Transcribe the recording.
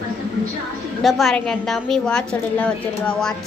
இந்த பாருங்க, என் தம்பி வாட்ச் எல்லாம் வச்சிருக்கான். வாட்ச்.